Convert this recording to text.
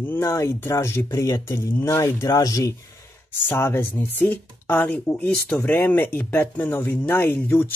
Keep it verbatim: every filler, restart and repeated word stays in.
Najdraži prijatelji, najdraži saveznici, ali u isto vreme i Batmanovi najljući.